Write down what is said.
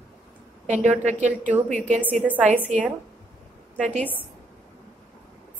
Endotracheal tube, you can see the size here, that is